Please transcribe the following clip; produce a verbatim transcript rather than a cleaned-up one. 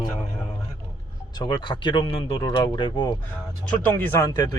해놓은 거 해고. 저걸 갓길 없는 도로라고 그러고 아, 저거는. 출동기사한테도.